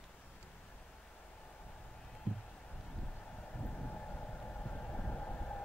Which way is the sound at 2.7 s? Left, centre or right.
Left.